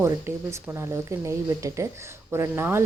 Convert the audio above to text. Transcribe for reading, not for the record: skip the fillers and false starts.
ஒரு table spoon அளவுக்கு நெய் விட்டுட்டு ஒரு 4